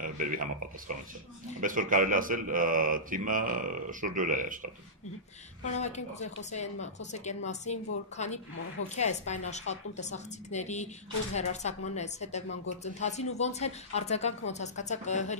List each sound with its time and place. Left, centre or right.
0.0 s speech: right
1.6 s speech: right
5.6 s a woman's voice: centre
11.9 s a woman's voice: centre